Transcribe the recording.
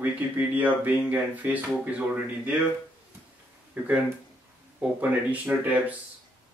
Wikipedia, Bing and Facebook is already there. You can open additional tabs.